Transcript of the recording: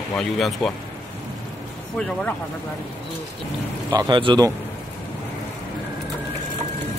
往右边错。打开制动。